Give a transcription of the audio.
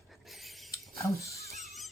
아우 씨.